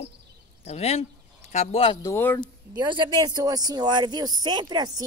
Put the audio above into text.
Tá vendo? Acabou as dores. Deus abençoe a senhora, viu? Sempre assim.